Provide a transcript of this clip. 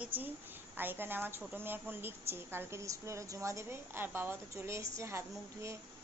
গেছি। আর এখানে আমার ছোটো মেয়ে এখন লিখছে, কালকের স্কুলে জমা দেবে। আর বাবা তো চলে এসছে হাত মুখ ধুয়ে।